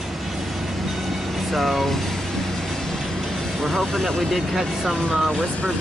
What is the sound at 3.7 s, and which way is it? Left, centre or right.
Speech, centre.